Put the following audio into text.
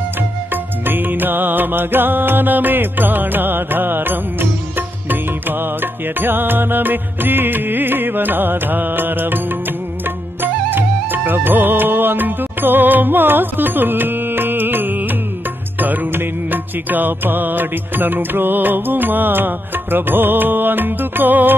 నీ నామగానమే ప్రాణాధారం, నీ వాక్య ధ్యానమే జీవనాధారము. ప్రభో అందుకో మా స్తుతుల్, కరుణించి కాపాడి నను బ్రోవుమా. ప్రభో అందుకో.